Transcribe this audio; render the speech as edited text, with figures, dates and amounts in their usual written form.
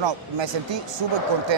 No, me sentí súper contento.